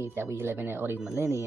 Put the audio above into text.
That we live in all these millennia.